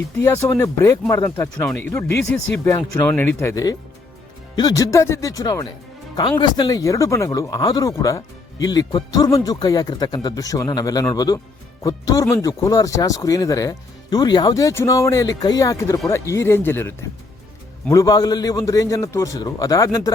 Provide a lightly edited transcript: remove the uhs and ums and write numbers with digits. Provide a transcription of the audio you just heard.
ಇತಿಹಾಸವನ್ನೇ break ಮಾಡಿದಂತಹ ಚುನಾವಣೆ ಇದು. DCC bank ಚುನಾವಣೆ ನಡೀತಾ ಇದೆ. ಇದು ಜಿದ್ದಾಜಿದ್ದಿ ಚುನಾವಣೆ. ಕಾಂಗ್ರೆಸ್ನಲ್ಲಿ ಎರಡು ಬಣಗಳು ಆದರೂ ಕೂಡ ಇಲ್ಲಿ ಕೊತ್ತೂರು ಮಂಜು ಕೈ ಹಾಕಿರ್ತಕ್ಕಂಥ ದೃಶ್ಯವನ್ನು ನಾವೆಲ್ಲ ನೋಡ್ಬೋದು. ಕೊತ್ತೂರು ಮಂಜು ಕೋಲಾರ ಶಾಸಕರು ಏನಿದ್ದಾರೆ, ಇವರು ಯಾವುದೇ ಚುನಾವಣೆಯಲ್ಲಿ ಕೈ ಹಾಕಿದ್ರು ಕೂಡ ಈ ರೇಂಜಲ್ಲಿರುತ್ತೆ. ಮುಳುಬಾಗಿಲಲ್ಲಿ ಒಂದು ರೇಂಜನ್ನು ತೋರಿಸಿದ್ರು. ಅದಾದ ನಂತರ.